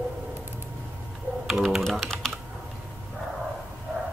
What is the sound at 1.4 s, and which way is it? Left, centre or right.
Speech, centre.